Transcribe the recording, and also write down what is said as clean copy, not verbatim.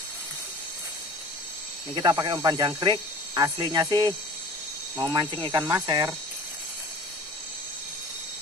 Ini kita pakai umpan jangkrik. Aslinya sih mau mancing ikan maser.